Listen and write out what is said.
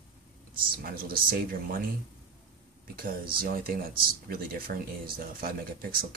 It's might as well just save your money, because the only thing that's really different is the 5 megapixel